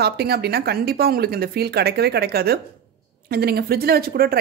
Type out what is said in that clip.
சாப்பிட்டீங்க அப்படின்னா கண்டிப்பாக உங்களுக்கு இந்த ஃபீல் கிடைக்கவே கிடைக்காது. இது நீங்கள் ஃப்ரிட்ஜில் வச்சு கூட ட்ரை.